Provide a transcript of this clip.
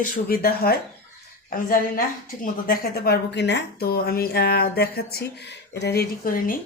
সুবিধা হয়। আমি জানি না ঠিক মতো দেখাতে পারবো কিনা, তো আমি দেখাচ্ছি, এটা রেডি করে নিই।